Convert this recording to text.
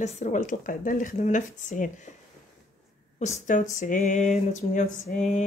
السروال القعدة اللي خدمنا في 90 و96 و98.